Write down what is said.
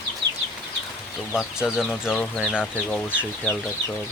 তো বাচ্চা যেন জড়ো হয়ে না থাকে অবশ্যই খেয়াল রাখতে হবে।